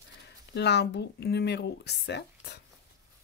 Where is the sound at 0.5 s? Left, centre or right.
Left.